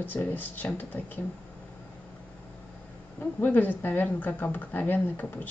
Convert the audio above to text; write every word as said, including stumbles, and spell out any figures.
Или с чем-то таким. Ну, выглядит, наверное, как обыкновенный капучино.